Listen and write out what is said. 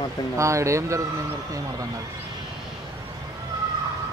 ఇక్కడ ఏం జరుగుతుంది, ఏం జరుగుతుంది, ఏం అర్థం కాదు.